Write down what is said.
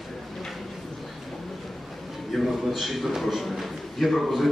Є в нас 26 запрошених. Є пропозиція.